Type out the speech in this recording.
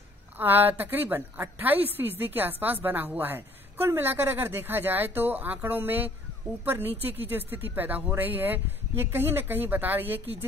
तकरीबन 28% के आसपास बना हुआ है। कुल मिलाकर अगर देखा जाए तो आंकड़ों में ऊपर नीचे की जो स्थिति पैदा हो रही है ये कहीं न कहीं बता रही है कि जिस